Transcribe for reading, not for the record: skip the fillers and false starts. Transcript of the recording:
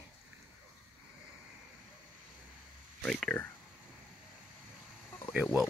Right there. It will.